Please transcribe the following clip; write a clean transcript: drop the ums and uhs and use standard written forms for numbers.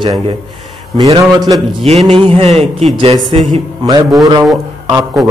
जाएंगे। मेरा मतलब ये नहीं है कि जैसे ही मैं बोल रहा हूँ आपको।